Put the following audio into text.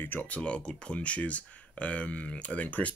He dropped a lot of good punches. And then Chris